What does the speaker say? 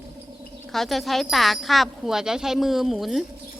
เขาจะใช้ปากคาบขวดจะใช้มือหมุน